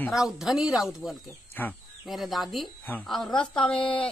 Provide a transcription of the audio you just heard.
राउत, धनी राउत बोल के। हाँ। मेरे दादी। हाँ। और रास्ता में।